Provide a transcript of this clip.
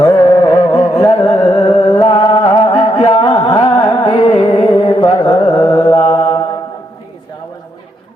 রাসূলুল্লাহ, ইয়া হাবিবাল্লাহ।